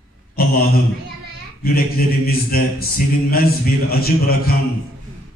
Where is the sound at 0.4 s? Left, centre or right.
Left.